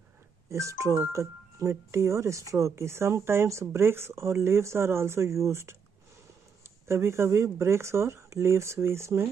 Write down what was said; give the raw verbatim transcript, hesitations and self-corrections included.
Straw, मिट्टी और straw की। Sometimes bricks or leaves are also used. कभी कभी ब्रिक्स और लीव्स भी इसमें।